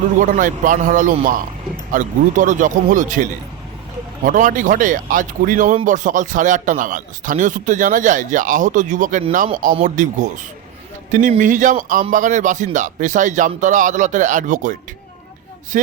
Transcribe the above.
দুর্ঘটনায় প্রাণ হারালো মা আর গুরুতর জখম হলো ছেলে। ঘটনাটি ঘটে আজ 20 নভেম্বর সকাল 8:30 নাগাদ। স্থানীয় সূত্রে জানা যায় যে আহত যুবকের নাম অমরদীপ ঘোষ। তিনি মিহিজাম আমবাগানের বাসিন্দা, পেশায় জামতলা আদালতের অ্যাডভোকেট। সে।